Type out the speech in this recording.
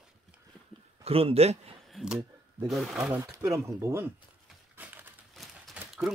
그런데 이제 내가 말한 특별한 방법은 그런.